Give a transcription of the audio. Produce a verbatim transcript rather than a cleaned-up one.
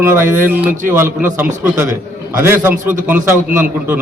ఐదేళ్ళ నుంచి వాళ్ళకున్న సంస్కృతి అదే అదే సంస్కృతి కొనసాగుతుంది అనుకుంటున్నాను.